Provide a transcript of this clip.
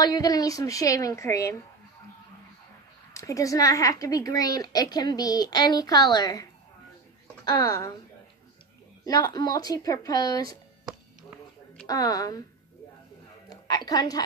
You're gonna need some shaving cream. It does not have to be green. It can be any color. Not multi-purpose. Contact.